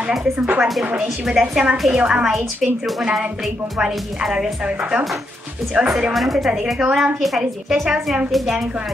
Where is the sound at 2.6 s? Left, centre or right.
Centre.